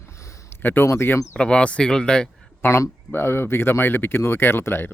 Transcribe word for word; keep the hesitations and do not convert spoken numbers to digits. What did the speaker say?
ഏറ്റവും അധികം പ്രവാസികളുടെ പണം വിഹിതമായി ലഭിക്കുന്നത് കേരളത്തിലായിരുന്നു.